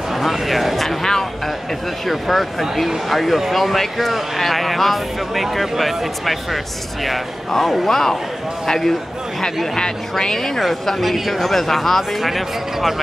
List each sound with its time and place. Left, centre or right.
0.1 s speech: centre
0.7 s speech: centre
2.0 s speech: centre
7.6 s speech: centre
11.0 s speech: centre
11.5 s speech: centre
12.2 s speech: centre